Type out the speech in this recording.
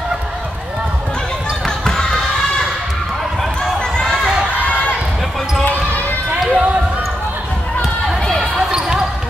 1分鐘。向前，向前走。